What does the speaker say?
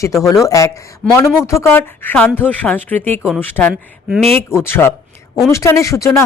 হল এক মনোমুগ্ধকর সান্ধ্য সাংস্কৃতিক অনুষ্ঠান মেঘ উৎসব। অনুষ্ঠানের সূচনা।